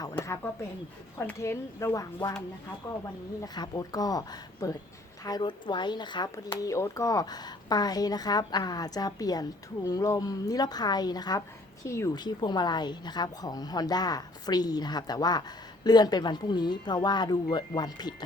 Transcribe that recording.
นะครับก็เป็นคอนเทนต์ระหว่างวันนะครับ ก็วันนี้นะครับโอ๊ตก็เปิดท้ายรถไว้นะครับพอดีโอ๊ตก็ไปนะครับจะเปลี่ยนถุงลมนิรภัยนะครับ ที่อยู่ที่พวงมาลัยนะครับของ Honda ฟรีนะครับ แต่ว่าเลื่อนเป็นวันพรุ่งนี้ เพราะว่าดูวันผิด